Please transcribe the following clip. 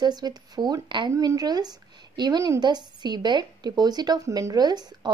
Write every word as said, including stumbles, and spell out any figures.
Us with food and minerals. Even in the seabed, deposit of minerals.